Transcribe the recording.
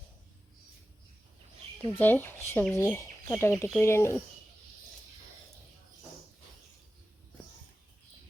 তো যাই সবজি কাটাকাটি করে নিই।